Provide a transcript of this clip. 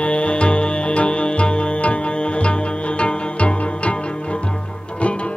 (no speech)